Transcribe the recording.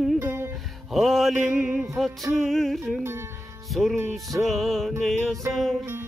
Halim hatırım sorulsa ne yazar?